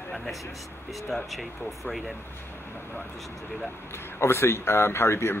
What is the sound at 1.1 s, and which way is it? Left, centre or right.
Speech, centre.